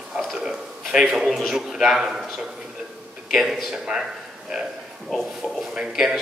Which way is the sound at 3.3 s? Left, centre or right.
Centre.